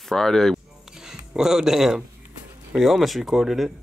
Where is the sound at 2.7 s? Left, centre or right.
Centre.